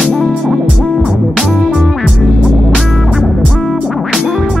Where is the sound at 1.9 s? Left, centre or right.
Centre.